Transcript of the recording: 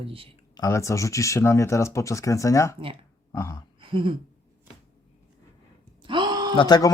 Dzisiaj. Ale co, rzucisz się na mnie teraz podczas kręcenia? Nie. Aha. Dlatego.